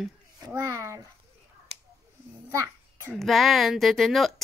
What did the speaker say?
Van. That. Van did not.